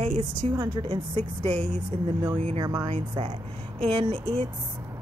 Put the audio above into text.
Is 206 days in the millionaire mindset, and it's